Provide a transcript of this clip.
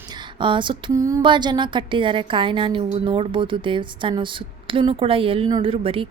So ತುಂಬ ಜನ ಕಟ್ಟಿದ್ದಾರೆ ಕಾಯಿನ. ನೀವು ನೋಡ್ಬೋದು, ದೇವಸ್ಥಾನ ಸುತ್ತಲೂ ಕೂಡ ಎಲ್ಲಿ ನೋಡಿದ್ರು ಬರೀ.